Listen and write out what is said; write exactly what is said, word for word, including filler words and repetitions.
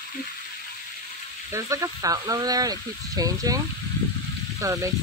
There's like a fountain over there and it keeps changing. So it makes